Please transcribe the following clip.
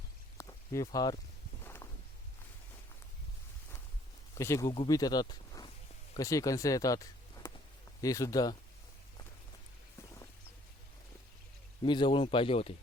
हे फार कसे गुबगुबीत येतात, कसे कणसं येतात, हे सुद्धा मी जवळून पाहिले होते.